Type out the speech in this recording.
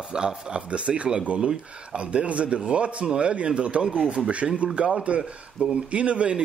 אויף די שכל הגלוי, על דרך זה די רצון העליון ווערט אנגערופן בשם גולגלתא, ווארום אינעווייניג.